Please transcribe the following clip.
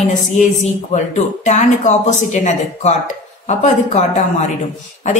Minus A is equal to டேனுக்கு opposite என்னது? God. அப்ப அது காட்டா மாறிடும். அதே.